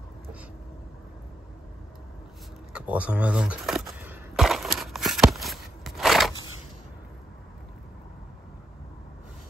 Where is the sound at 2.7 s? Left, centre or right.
Centre.